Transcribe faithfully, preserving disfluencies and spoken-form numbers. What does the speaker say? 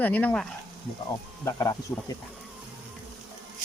อันนี้น้องว่า มันก็เอาดักกระดาษทิชชู่มาเช็ด